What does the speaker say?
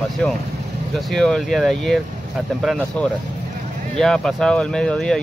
Eso ha sido el día de ayer a tempranas horas. Ya ha pasado el mediodía.